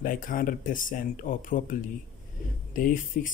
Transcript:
like 100% or properly. They fix.